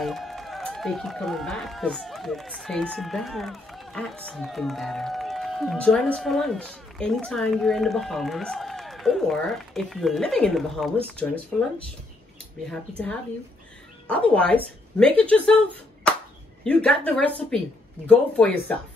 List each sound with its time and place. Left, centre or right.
0.0 s speech: centre
12.9 s speech: centre
14.3 s speech: centre
16.6 s speech: centre